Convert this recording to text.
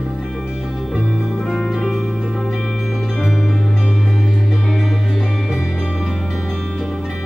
(no speech)